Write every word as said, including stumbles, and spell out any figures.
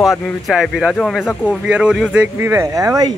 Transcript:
आदमी भी चाय पी रहा जो हमेशा कॉफी और ओरियो शेक पीवे है भाई।